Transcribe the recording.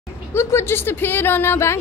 Look what just appeared on our bank.